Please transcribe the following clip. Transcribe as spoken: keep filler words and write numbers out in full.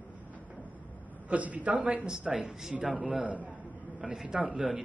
Because if you don't make mistakes, you don't learn. And if you don't learn, you